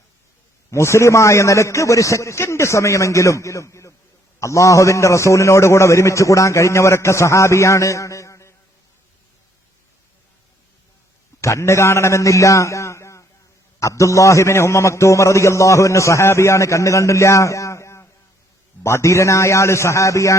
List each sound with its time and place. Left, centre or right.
0.7 s a man's voice: left
11.3 s a man's voice: left